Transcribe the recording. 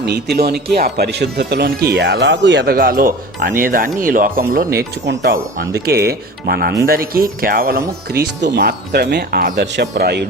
నీతిలోనికి, ఆ పరిశుద్ధతలోనికి ఎలాగూ ఎదగాలో అనేదాన్ని ఈ లోకంలో నేర్చుకుంటావు. అందుకే మనందరికీ కేవలము క్రీస్తు మాత్రమే ఆదర్శప్రాయుడు.